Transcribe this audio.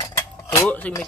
Bu, sing.